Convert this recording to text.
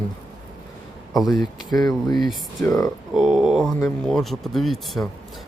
Але яке листя! О, не можу, подивіться.